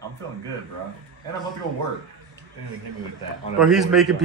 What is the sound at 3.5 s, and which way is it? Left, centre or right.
Speech, centre.